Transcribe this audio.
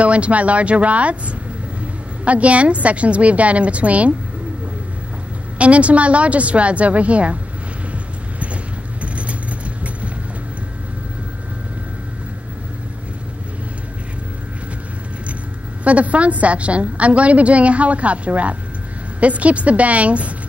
Go into my larger rods. Again, sections weaved out in between. And into my largest rods over here. For the front section, I'm going to be doing a helicopter wrap. This keeps the bangs